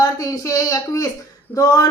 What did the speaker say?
321 2.